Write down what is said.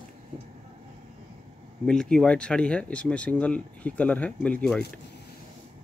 Milky white sari है, इसमें single ही colour है, मिल्की वाइट।